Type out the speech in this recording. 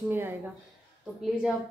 में आएगा। तो प्लीज़ आप।